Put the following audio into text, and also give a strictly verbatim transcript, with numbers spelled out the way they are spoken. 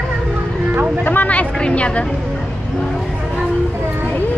Kemana es krimnya tuh?